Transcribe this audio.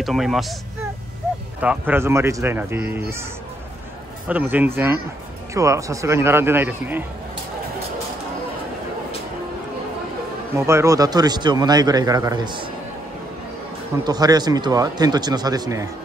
と思います。プラザマリーズダイナーです。あ、でも全然今日はさすがに並んでないですね。モバイルオーダー取る必要もないぐらいガラガラです。本当春休みとは天と地の差ですね。